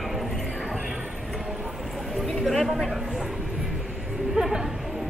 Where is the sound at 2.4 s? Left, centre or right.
Centre.